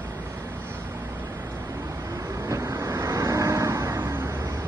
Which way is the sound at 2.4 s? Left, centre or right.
Right.